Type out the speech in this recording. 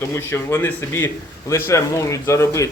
Тому що вони собі лише можуть заробити.